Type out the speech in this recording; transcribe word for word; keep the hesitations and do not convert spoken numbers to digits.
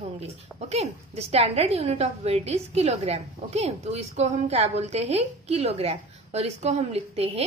होंगे। Okay, the standard unit of weight is kilogram. Okay, तो इसको हम क्या बोलते हैं? किलोग्राम, और इसको हम लिखते हैं।